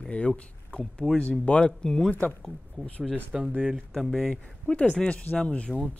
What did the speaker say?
Eu que compus, embora com muita sugestão dele também. Muitas linhas fizemos juntos.